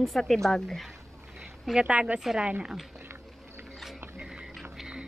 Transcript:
Sa tibag. Nagatago si Rana. Oh.